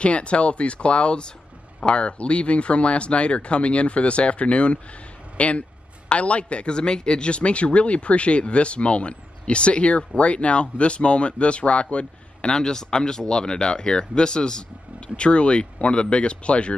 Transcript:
Can't tell if these clouds are leaving from last night or coming in for this afternoon. And I like that because it just makes you really appreciate this moment. You sit here right now, this moment, this Rockwood, and I'm just loving it out here. This is truly one of the biggest pleasures.